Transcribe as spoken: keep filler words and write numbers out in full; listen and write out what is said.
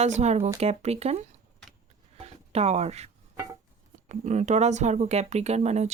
Virgo Capricorn Tower, Taurus Virgo Capricorn মানে হচ্ছে।